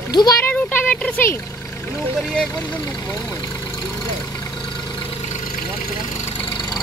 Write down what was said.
दोबारा रोटावेटर से ही। एक बार।